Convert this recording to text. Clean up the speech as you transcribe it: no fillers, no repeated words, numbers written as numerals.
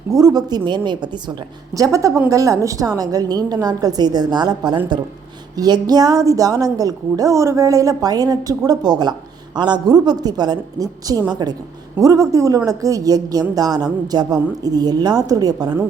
குரு பக்தி மேன்மையை பற்றி சொல்கிறேன். ஜபதபங்கள் அனுஷ்டானங்கள் நீண்ட நாட்கள் செய்ததுனால பலன் தரும். யக்ஞாதி தானங்கள் கூட ஒரு வேளையில் பயனற்று கூட போகலாம். ஆனால் குரு பக்தி பலன் நிச்சயமாக கிடைக்கும். குரு பக்தி உள்ளவனுக்கு யஜ்யம், தானம், ஜபம் இது எல்லாத்துடைய பலனும்.